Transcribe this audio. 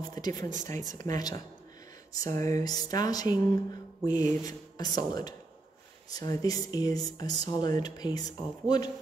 The different states of matter. So starting with a solid. So this is a solid piece of wood.